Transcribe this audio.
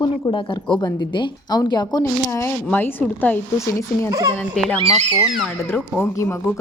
ಕೂಡ ಕರ್ಕೊ ಬಂದಿದ್ದೆ. ಅವ್ನಿಗೆ ಯಾಕೋ ನಿನ್ನೆ ಮೈ ಸುಡ್ತಾ ಇತ್ತು, ಸಿಣಿ ಸಿಣಿ ಅಂತಿದ್ದಾನೆ ಅಂತೇಳಿ ಅಮ್ಮ ಫೋನ್ ಮಾಡಿದ್ರು. ಹೋಗಿ ಮಗು.